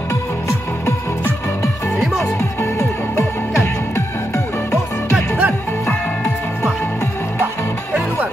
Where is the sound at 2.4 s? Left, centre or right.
Left.